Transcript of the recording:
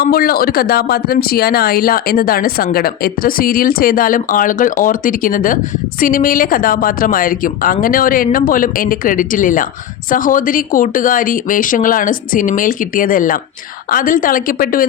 കാമ്പുള്ള ഒരു കഥാപാത്രം ചെയ്യാനായില്ല എന്നതാണ് സങ്കടം. എത്ര സീരിയൽ ചെയ്താലും ആളുകൾ ഓർത്തിരിക്കുന്നത് സിനിമയിലെ കഥാപാത്രമായിരിക്കും. അങ്ങനെ ഒരെണ്ണം പോലും എന്റെ ക്രെഡിറ്റിലില്ല. സഹോദരി, കൂട്ടുകാരി വേഷങ്ങളാണ് സിനിമയിൽ കിട്ടിയതെല്ലാം. അതിൽ തളയ്ക്കപ്പെട്ടു.